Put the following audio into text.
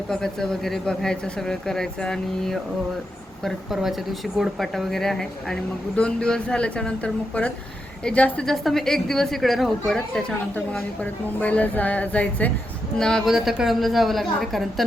स्वयंपाकाचं वगैरे बघायचं, सगळं करायचं आणि परत परवाच्या दिवशी गोडपाटा वगैरे आहे. आणि मग 2 दिवस झाल्याच्या नंतर मग परत जास्तीत जास्त आम्ही एक दिवस इकडे राहू परत. त्याच्यानंतर मग आम्ही परत मुंबईला जायचं आहे ना. अगोदर तर कळंबला जावं लागणार आहे, कारण.